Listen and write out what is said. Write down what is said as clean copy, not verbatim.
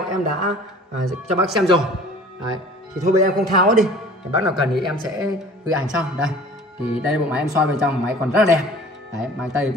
Em đã cho bác xem rồi. Đấy, thì thôi bây giờ em không tháo đi, thì bác nào cần thì em sẽ gửi ảnh sau. Đây thì đây bộ máy em soi bên trong, máy còn rất là đẹp. Đấy, máy tay.